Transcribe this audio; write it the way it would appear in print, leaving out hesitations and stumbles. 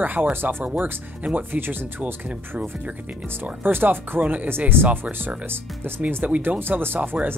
How our software works and what features and tools can improve your convenience store. First off, Carona is a software service. This means that we don't sell the software as